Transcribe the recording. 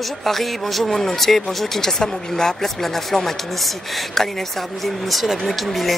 Bonjour Paris, bonjour monde entier, bonjour Kinshasa Mobimba, place Blanda Flore Makinisi. Kani na bisaka bino émission na bino Kin.